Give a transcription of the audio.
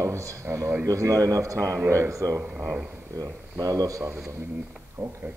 I know how you feel. There's not enough time, right? So, yeah, but I love soccer though. Okay.